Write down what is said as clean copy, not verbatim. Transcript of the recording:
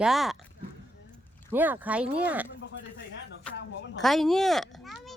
ย่า เนี่ยใครเนี่ย ใครเนี่ย